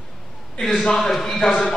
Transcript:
It is not that he doesn't